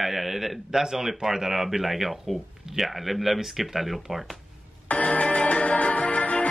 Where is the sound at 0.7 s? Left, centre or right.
Centre.